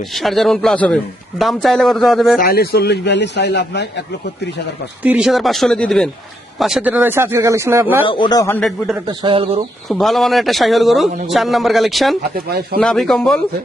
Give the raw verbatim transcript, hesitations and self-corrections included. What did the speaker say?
সাড়ে চার মন প্লাস হবে। দাম চাইলে কত চাওয়া যাবে? চাইলে চল্লিশ বিয়াল্লিশ, চাইলে আপনার এক লক্ষ তিরিশ হাজার পাঁচশো। তিরিশ হাজার পাঁচশো হলে দিয়ে দিবেন। পাশে যেটা রয়েছে আজকের কালেকশনে আপনার, ওটা ওটা হান্ড্রেড মিটার একটা সয়াল গরু। খুব ভালো মানের একটা সাইহল গরু, চার নাম্বার কালেকশন। হাতে পায়ে সব নাভি কম্বল।